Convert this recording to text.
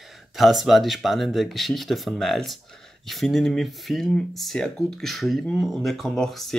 Das war die spannende Geschichte von Miles. Ich finde ihn im Film sehr gut geschrieben und er kommt auch sehr